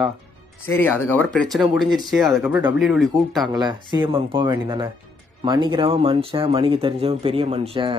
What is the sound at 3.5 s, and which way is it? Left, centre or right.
Speech, centre.